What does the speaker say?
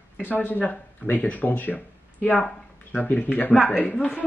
Ik snap wat je zegt. Een beetje een sponsje. Ja. Snap je dus niet echt met thee. Maar we